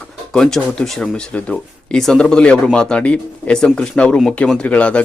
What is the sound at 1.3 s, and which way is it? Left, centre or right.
Speech, centre.